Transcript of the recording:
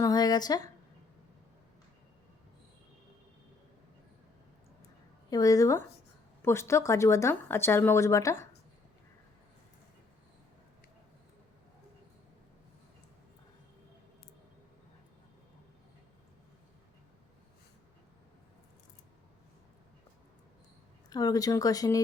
হয়ে গেছে। এবার দিয়ে দেবো পোস্ত, কাজু বাদাম আর চার মগজ বাটা। আবার কিছুক্ষণ কষিয়ে নিয়ে।